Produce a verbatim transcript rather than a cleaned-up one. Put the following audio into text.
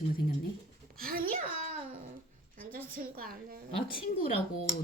생겼네. 아니야. 남자친구 안 해. 아, 친구라고.